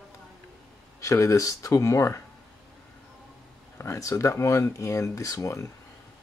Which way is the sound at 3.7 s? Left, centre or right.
Left.